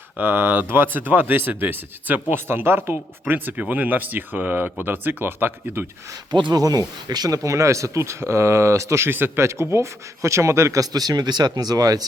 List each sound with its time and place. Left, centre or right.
0.2 s speech: right
6.3 s speech: right
6.6 s speech: right